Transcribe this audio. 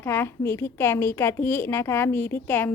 คะ มีพริกแกงมีกะทินะคะ มีพริกแกง